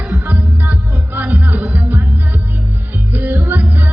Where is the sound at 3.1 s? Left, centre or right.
Right.